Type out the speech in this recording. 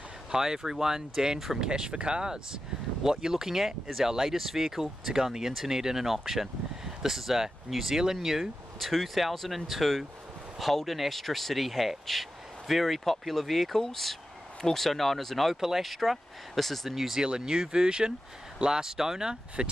Hi everyone, Dan from Cash for Cars. What you're looking at is our latest vehicle to go on the internet in an auction. This is a New Zealand new 2002 Holden Astra City hatch. Very popular vehicles, also known as an Opel Astra. This is the New Zealand new version. Last owner for